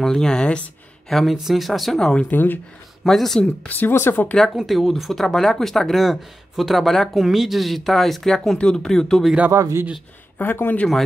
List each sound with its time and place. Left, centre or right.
0.0 s speech: centre
1.0 s speech: centre
2.3 s speech: left
3.0 s speech: centre
3.4 s speech: left
4.6 s speech: centre
8.5 s speech: centre
9.5 s speech: right
10.4 s speech: left